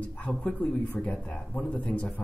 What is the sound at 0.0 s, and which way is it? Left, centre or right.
Speech, centre.